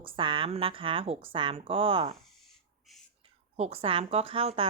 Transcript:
63นะคะ63ก็เข้าต